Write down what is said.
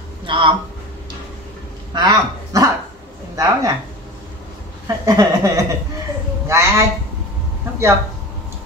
Ngon không? Ngon không? Đáo nha. Rồi ăn đi. Húp vô.